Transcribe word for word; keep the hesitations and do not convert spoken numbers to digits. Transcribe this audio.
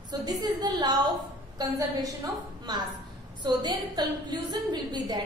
So this is the law of conservation of mass. So their conclusion will be that.